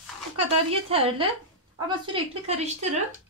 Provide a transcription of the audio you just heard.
Bu kadar yeterli. Ama sürekli karıştırın.